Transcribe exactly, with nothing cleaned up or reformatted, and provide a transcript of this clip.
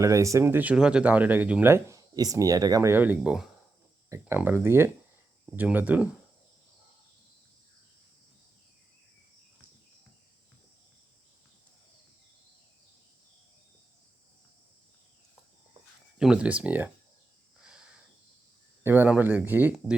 এটা ইসম দিয়ে শুরু হচ্ছে, তাহলে এটাকে জুমলায় ইসমিয়া, এটাকে আমরা এভাবে লিখবো এক নাম্বার দিয়ে জুমলাতুল জুমলাতুল ইসমিয়া। এবার আমরা লিখি দুই।